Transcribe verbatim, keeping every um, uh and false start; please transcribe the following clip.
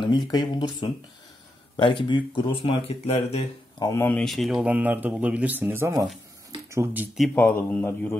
Milka'yı bulursun. Belki büyük gross marketlerde Alman menşeli olanlarda bulabilirsiniz ama çok ciddi pahalı bunlar. Euro.